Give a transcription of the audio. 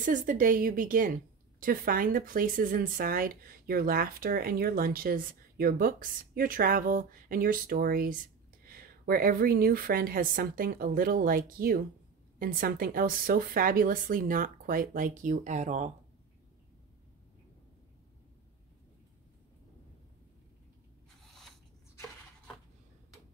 This is the day you begin to find the places inside your laughter and your lunches, your books, your travel, and your stories, where every new friend has something a little like you and something else so fabulously not quite like you at all.